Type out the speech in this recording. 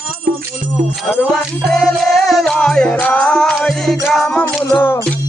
కరువంటే లేదాయరా ఈ గ్రామములో.